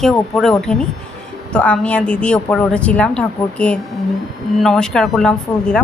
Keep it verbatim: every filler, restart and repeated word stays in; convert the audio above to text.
কেউ ওপরে ওঠেনি, তো আমি আর দিদি ওপরে উঠেছিলাম, ঠাকুরকে নমস্কার করলাম, ফুল দিলাম।